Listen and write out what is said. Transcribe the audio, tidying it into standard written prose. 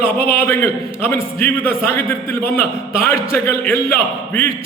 അപവാദങ്ങൾ, അവൻ ജീവിത സാഹചര്യത്തിൽ വന്ന താഴ്ചകൾ എല്ലാം, വീഴ്ച.